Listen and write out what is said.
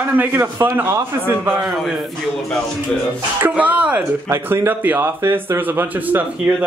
To make it a fun office environment. I feel about this. Come on! I cleaned up the office. There was a bunch of stuff here that